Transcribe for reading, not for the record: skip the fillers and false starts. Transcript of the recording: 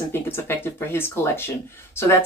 Think it's effective for his collection. So that's